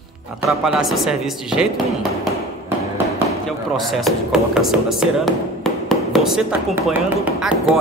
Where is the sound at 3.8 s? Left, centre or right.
Centre.